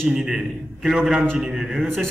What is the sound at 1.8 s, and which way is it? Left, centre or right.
Speech, centre.